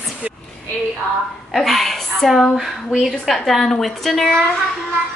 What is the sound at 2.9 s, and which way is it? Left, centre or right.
A woman's voice, centre.